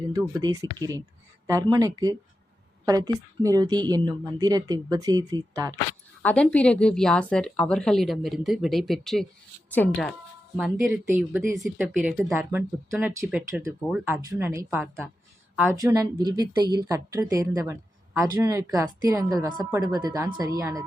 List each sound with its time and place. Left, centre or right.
0.1 s a woman's voice: centre
6.2 s a woman's voice: centre
10.8 s a woman's voice: centre